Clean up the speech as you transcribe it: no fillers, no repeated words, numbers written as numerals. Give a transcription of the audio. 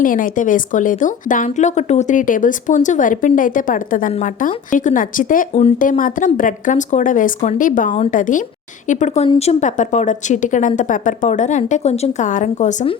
నేనైతే వేసుకోలేదు. దాంట్లో ఒక 2-3 టేబుల్ స్పూన్స్ వరిపిండి అయితే పడుతుంది అనమాట. మీకు నచ్చితే ఉంటే మాత్రం బ్రెడ్ క్రమ్స్ కూడా వేసుకోండి, బాగుంటుంది. ఇప్పుడు కొంచెం పెప్పర్ పౌడర్, చిటికెడంత పెప్పర్ పౌడర్ అంటే కొంచెం కారం కోసం.